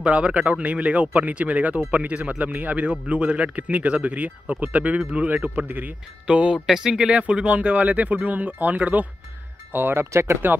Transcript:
बराबर कटआउट नहीं मिलेगा, ऊपर नीचे मिलेगा, तो ऊपर नीचे से मतलब नहीं है। अभी देखो ब्लू कलर की लाइट कितनी गजब दिख रही है और कुत्ते पे भी ब्लू लाइट ऊपर दिख रही है। तो टेस्टिंग के लिए full beam on करवा लेते हैं, full beam on कर दो और अब चेक करते हैं।